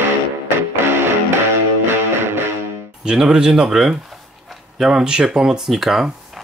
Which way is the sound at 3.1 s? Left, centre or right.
Centre.